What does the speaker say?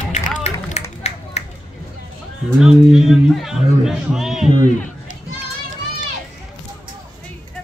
Grady Irish on the carry.